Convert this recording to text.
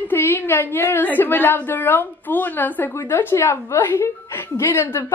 Të imja njerëz që më lavdëron punën, se kujdo që ja bëj, ngelen të.